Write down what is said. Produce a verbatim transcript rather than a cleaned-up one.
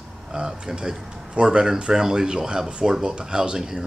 Uh, it's going to take four veteran families will have affordable housing here.